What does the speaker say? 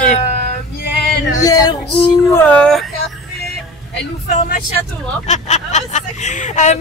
Miel, Miel roux, café. Elle nous fait un macchiato, hein. Ah ouais, c'est ça. Un.